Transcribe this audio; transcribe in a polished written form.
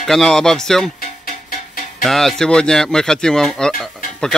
Канал обо всем. А сегодня мы хотим вам показать.